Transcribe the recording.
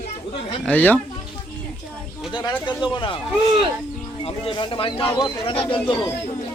এই যে। ওদের ভ্যানে তেল দেবো না, আমি যে ভ্যানটা মাইক চালাবো সে ভ্যানে তেল দেবো।